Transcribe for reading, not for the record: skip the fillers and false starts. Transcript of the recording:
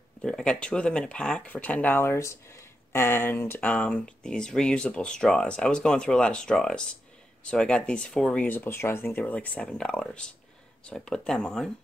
I got two of them in a pack for $10, and these reusable straws. I was going through a lot of straws, so I got these four reusable straws. I think they were like $7. So I put them on.